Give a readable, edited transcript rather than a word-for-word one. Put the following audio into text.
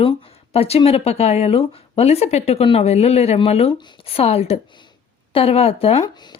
పచ్చిమిరపకాయలు, వలిసి పెట్టుకున్న వెల్లుల్లి రెమ్మలు, సాల్ట్. తర్వాత.